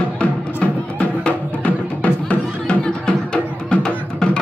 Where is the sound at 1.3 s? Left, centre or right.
Left.